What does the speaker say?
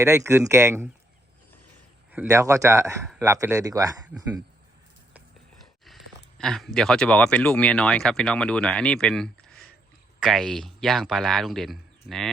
ได้กลืนแกง แล้วก็จะหลับไปเลยดีกว่า อ่ะเดี๋ยวเขาจะบอกว่าเป็นลูกเมียน้อยครับพี่น้องมาดูหน่อย อันนี้เป็น ไก่ย่างปลาร้าลุงเด่นนะ